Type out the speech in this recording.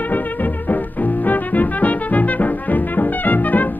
(no speech)